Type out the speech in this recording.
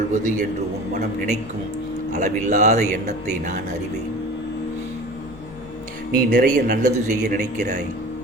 என்று உன் மனம் நினைக்கும் அளவில்லாத எண்ணத்தை நான் அறிவேன். நீ நிறைய நல்லது செய்ய நினைக்கிறாய்.